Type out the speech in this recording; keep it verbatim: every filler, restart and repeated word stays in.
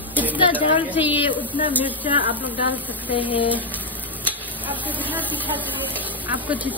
जितना झाल चाहिए उतना मिर्चा आप लोग डाल सकते हैं। आपको जितना तीखा चाहिए, आपको।